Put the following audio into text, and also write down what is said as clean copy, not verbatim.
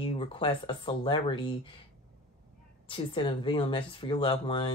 You request a celebrity to send a video message for your loved one.